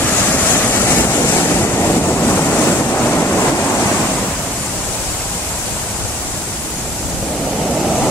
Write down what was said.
(no speech)